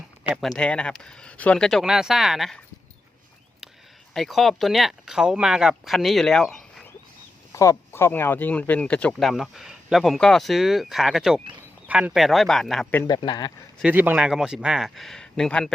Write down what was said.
แอบเหมือนแท้นะครับ ส่วนกระจกนาซ่านะ ไอ้ครอบตัวเนี้ยเขามากับคันนี้อยู่แล้ว ครอบเงาจริงมันเป็นกระจกดำเนาะแล้วผมก็ซื้อขากระจก1,800 บาทนะครับ เป็นแบบหนา ซื้อที่บางนากม15